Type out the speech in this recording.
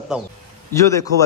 हूँ। यो देखो।